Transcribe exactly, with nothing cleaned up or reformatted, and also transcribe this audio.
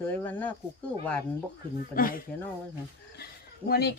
ยว่าหน้ากูคือหวานบ่ขึ้นปานใดเสียเนาะว่าซั่น งวดนี้